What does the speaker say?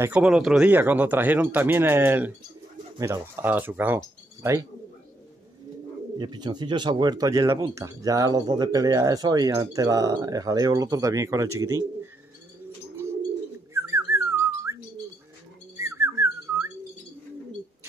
Es como el otro día cuando trajeron también el... Míralo, a su cajón, ¿veis? Y el pichoncillo se ha vuelto allí en la punta. Ya los dos de pelea eso y ante el jaleo el otro también con el chiquitín.